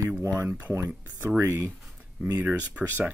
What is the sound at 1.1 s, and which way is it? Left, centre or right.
Speech, right.